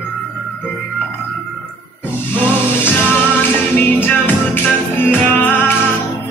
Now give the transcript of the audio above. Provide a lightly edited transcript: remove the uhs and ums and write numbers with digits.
हो चांदनी जब तक रात।